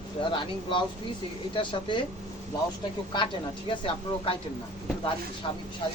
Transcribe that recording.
Running blouse piece, এটার সাথে ব্লাউজটা কেউ কাটে না, ঠিক আছে? আপনারাও কাটেন না, কিন্তু দাঁড়িয়ে শাড়ি।